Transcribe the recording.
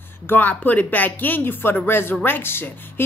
God put it back in you for the resurrection.